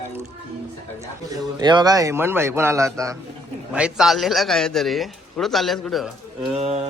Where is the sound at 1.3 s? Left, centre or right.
Centre.